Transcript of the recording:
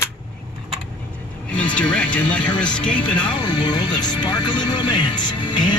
Diamonds Direct and let her escape in our world of sparkle and romance. And